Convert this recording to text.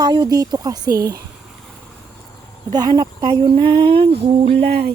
Tayo dito kasi maghahanap tayo ng gulay.